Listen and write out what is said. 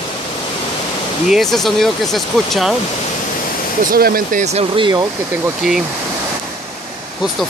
Y ese sonido que se escucha, pues obviamente es el río que tengo aquí justo.